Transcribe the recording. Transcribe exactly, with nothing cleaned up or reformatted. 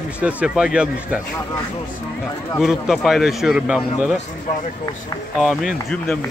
Gelmişler, sefa gelmişler. Allah razı olsun. Grupta paylaşıyorum ben bunları. Mübarek olsun. Amin cümlemiz.